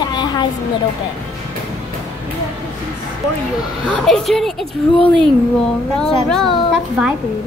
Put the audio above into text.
It has a little bit. It's turning. It's rolling, roll, roll, roll. That's vibrating.